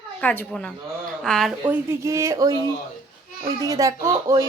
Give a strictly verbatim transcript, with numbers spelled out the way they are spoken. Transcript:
কাচবো না। আর ওইদিকে ওই ওইদিকে দেখো ওই।